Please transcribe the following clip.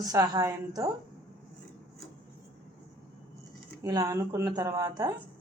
సహాయంతో ఇలా అనుకున్న తర్వాత.